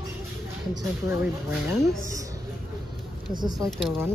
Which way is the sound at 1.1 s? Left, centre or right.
Centre.